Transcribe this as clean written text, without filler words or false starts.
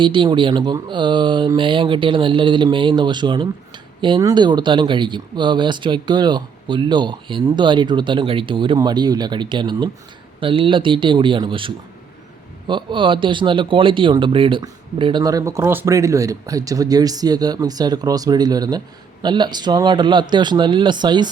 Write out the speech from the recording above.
തീറ്റയും കൂടിയാണ്. ഇപ്പം മേയാൻ കിട്ടിയാൽ നല്ല രീതിയിൽ മേയുന്ന പശുവാണ്. എന്ത് കൊടുത്താലും കഴിക്കും. വേസ്റ്റ് വയ്ക്കോലോ പുല്ലോ എന്ത് വാരിയിട്ട് കൊടുത്താലും കഴിക്കും. ഒരു മടിയുമില്ല കഴിക്കാനൊന്നും. നല്ല തീറ്റയും കൂടിയാണ് പശു. അപ്പോൾ അത്യാവശ്യം നല്ല ക്വാളിറ്റിയുണ്ട് ബ്രീഡെന്ന് പറയുമ്പോൾ ക്രോസ് ബ്രീഡിൽ വരും. HF ജേഴ്സിയൊക്കെ മിക്സായിട്ട് ക്രോസ് ബ്രീഡിൽ വരുന്ന നല്ല സ്ട്രോങ് ആയിട്ടുള്ള അത്യാവശ്യം നല്ല സൈസ്.